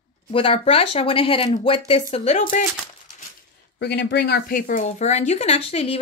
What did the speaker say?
With our brush, I went ahead and wet this a little bit. We're going to bring our paper over, and you can actually leave